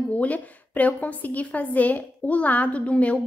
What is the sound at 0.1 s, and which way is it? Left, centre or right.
A woman's voice, left.